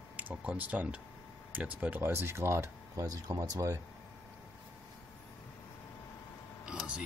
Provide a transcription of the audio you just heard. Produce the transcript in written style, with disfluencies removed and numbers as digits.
War konstant. Jetzt bei 30 Grad, 30,2. Mal sehen.